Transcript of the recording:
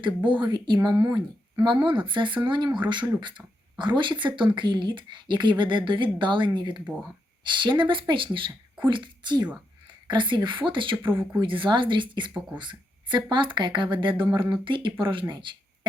Богові і мамоні. Мамона – це синонім грошолюбства. Гроші – це тонкий лід, який веде до віддалення від Бога. Ще небезпечніше – культ тіла. Красиві фото, що провокують заздрість і спокуси. Це пастка, яка веде до марноти і порожнечі.